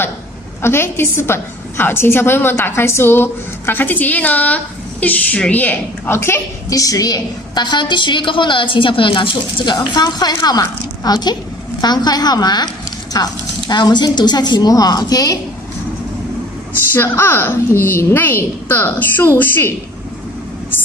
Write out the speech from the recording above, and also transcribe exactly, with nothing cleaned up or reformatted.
OK，第四本。好，请小朋友们打开书，打开第几页呢？第十页。OK，第十页。打开第十页过后呢，请小朋友拿出这个方块号码。OK，方块号码。好，来，我们先读一下题目哈。OK，十二以内的数序。